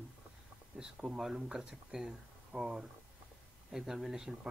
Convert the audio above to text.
इसको मालूम कर सकते हैं और एग्ज़ामिनेशन।